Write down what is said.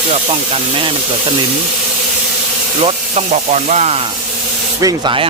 พื่อป้องกันไม่ให้มันเกิดสนิม รถต้องบอกก่อนว่า วิ่งสาย